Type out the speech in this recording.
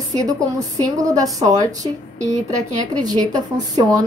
Conhecido como símbolo da sorte e, para quem acredita, funciona.